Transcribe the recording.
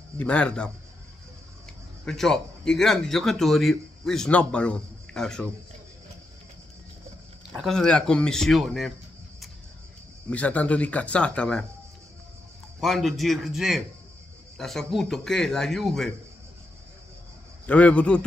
Di merda. Perciò i grandi giocatori li snobbano. Adesso la cosa della commissione mi sa tanto di cazzata a me. Quando Zirkzee ha saputo che la Juve avrebbe potuto